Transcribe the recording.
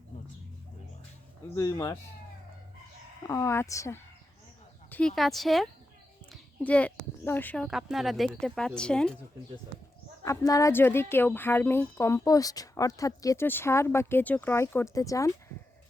2 মাস। ও আচ্ছা, ঠিক আছে। যে দর্শক আপনারা দেখতে পাচ্ছেন, আপনারা যদি কেউ ভার্মি কম্পোস্ট অর্থাৎ কেঁচো সার বা কেঁচো ক্রয় করতে চান।